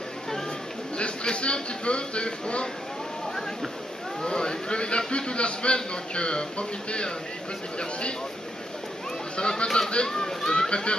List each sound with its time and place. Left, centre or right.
1.2 s a man's voice: left
4.2 s a man's voice: left
9.4 s a man's voice: left
10.0 s a child's voice: left
10.7 s a man's voice: left